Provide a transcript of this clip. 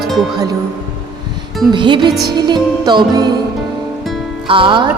পোহালো, ভেবেছিলেন তবে আজ।